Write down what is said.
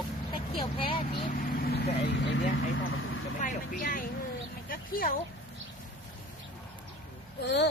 แต่เขียวแพ้อันนี้ แต่ไอ้เนี้ยไอ้พ่อประตูจะไม่ ใบ เขียวปี มันใหญ่เออมันก็เขียว เออ